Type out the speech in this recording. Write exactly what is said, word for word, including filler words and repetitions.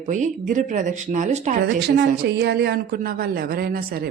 పోయి గిరి ప్రదక్షిణాలు స్టార్ట్ ప్రదక్షిణాలు చేయాలి అనుకున్న వాళ్ళు ఎవరైనా సరే.